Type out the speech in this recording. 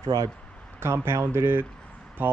After I compounded it,